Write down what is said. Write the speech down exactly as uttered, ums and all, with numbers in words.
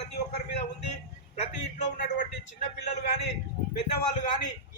ప్రతి ఒక్కరి మీద ఉంది. ప్రతి ఇంట్లో ఉన్నటువంటి చిన్న పిల్లలు కానీ, పెద్దవాళ్ళు కానీ.